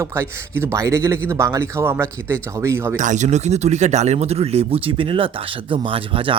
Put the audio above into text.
খাই, কিন্তু বাইরে গেলে কিন্তু বাঙালি খাওয়া আমরা খেতে হবেই হবে। তাই জন্য কিন্তু তুলিকা ডালের মধ্যে একটু লেবু চিপে নিল, আর তার সাথে তো মাছ ভাজা।